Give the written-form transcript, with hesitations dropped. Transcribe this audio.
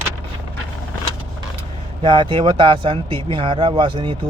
Yā devatā santi vihāravāsinī,